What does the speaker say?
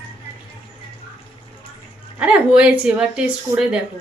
আরে হয়েছে, এবার টেস্ট করে দেখো।